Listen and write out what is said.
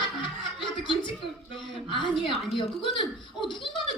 이것도 김칫국 너무. 아니에요, 아니에요. 그거는 누군가는.